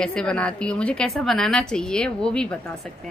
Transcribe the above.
कैसे बनाती हूँ, मुझे कैसा बनाना चाहिए वो भी बता सकते हैं।